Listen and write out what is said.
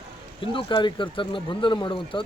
ಹಿಂದೂ ಕಾರ್ಯಕರ್ತರನ್ನ ಬಂಧನ ಮಾಡುವಂಥದ್ದು.